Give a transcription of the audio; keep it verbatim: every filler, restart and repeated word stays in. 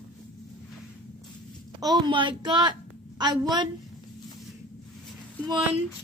Oh my god, I won. One.